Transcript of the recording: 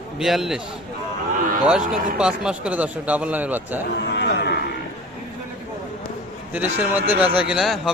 42। বয়স কিন্তু 5 মাস করে দর্শক, ডাবল নামের বাচ্চা। 30-এর মধ্যে বেচা কিনা।